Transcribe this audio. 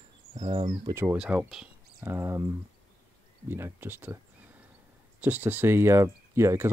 which always helps. You know, just to see, you know, because